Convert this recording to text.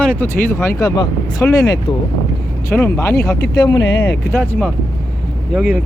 또 제주도 가니까 막 설레네 또. 저는 많이 갔기 때문에 그다지 막 여기는.